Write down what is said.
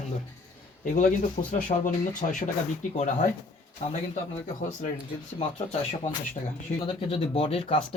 সুন্দর। এগুলো কিন্তু খুচরা সর্বনিম্ন 600 টাকা বিক্রি করা হয়। আমরা কিন্তু আপনাদেরকে হোলসেল রেট দিচ্ছি মাত্র 450 টাকা। আপনাদেরকে যদি বডির কাজটা।